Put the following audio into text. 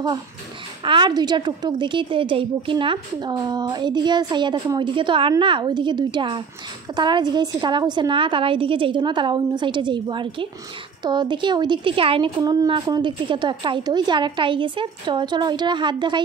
আর দুইটা টুকটুক দেখি তে যাইব কি না। এদিকে চাইয়া দেখলাম, ওইদিকে তো আর না, ওইদিকে দুইটা আর। তো তারারে জিগাইছি, তারা কইছে না, তারা এদিকে যাইতো না, তারা অন্য সাইডে যাইবো আর কি। তো দেখি ওই দিক থেকে আয়নি, কোনো না কোনো দিক থেকে তো একটা আইতো, ওই যে আরেকটা আই গেছে। তো চলো ওইটারে হাত দেখাই।